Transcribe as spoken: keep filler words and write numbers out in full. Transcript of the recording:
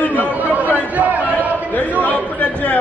You go. Good feint, good feint. There you go. Put that jab.